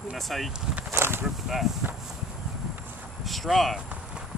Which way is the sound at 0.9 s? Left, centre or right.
Right.